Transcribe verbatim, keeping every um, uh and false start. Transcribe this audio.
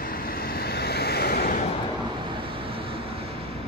(no speech)